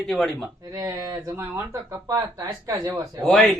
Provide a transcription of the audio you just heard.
ખેતીવાડીમાં? અરે જમાઈ, ઓન તો કપાસ ટાસકા જેવો છે. હોય.